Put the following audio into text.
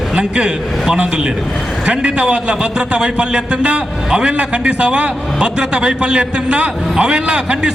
ನಂಗೆ ಪಣೊಂದುಲ್ಲೇರು. ಖಂಡಿತವಾದ್ಲ ಭದ್ರತಾ ವೈಫಲ್ಯ ತಂಡ ಅವೆಲ್ಲ ಖಂಡಿಸವ, ಭದ್ರತಾ ವೈಫಲ್ಯ ತಂಡ ಅವೆಲ್ಲ.